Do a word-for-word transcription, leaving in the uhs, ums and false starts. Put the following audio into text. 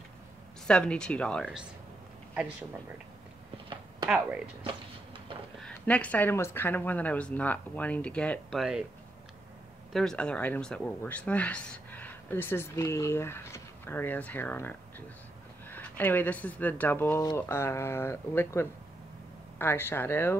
seventy-two dollars. I just remembered. Outrageous. Next item was kind of one that I was not wanting to get, but there was other items that were worse than this. This is the, already has hair on it. Jeez. Anyway, this is the double uh, liquid eyeshadow.